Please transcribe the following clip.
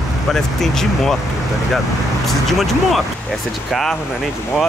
Parece que tem de moto, tá ligado? Preciso de uma de moto. Essa é de carro, não é nem de moto.